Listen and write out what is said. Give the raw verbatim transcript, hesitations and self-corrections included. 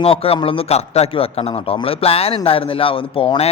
ഒക്കെ നമ്മളൊന്ന് കറക്റ്റാക്കി വെക്കണം കേട്ടോ. നമ്മൾ പ്ലാൻ ഉണ്ടായിരുന്നില്ല ഒന്ന് പോണേ.